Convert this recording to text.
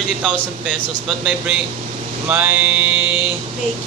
30,000 pesos, but my brain, my Baking.